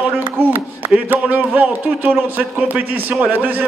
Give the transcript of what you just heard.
Dans le coup et dans le vent tout au long de cette compétition. À la deuxième.